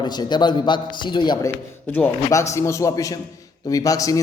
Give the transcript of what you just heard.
છે. ત્યારબાદ વિભાગ સી જોઈએ આપણે. તો જુઓ, વિભાગ સીમાં શું આપ્યું છે? તો વિભાગ સીની